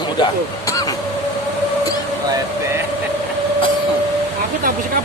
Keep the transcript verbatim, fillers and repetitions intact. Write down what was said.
Udah. Aku tak.